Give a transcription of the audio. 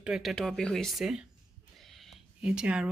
একটা টবে হয়েছে। এই যে আরও।